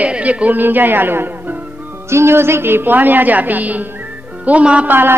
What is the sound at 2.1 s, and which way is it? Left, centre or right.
A man's voice, right.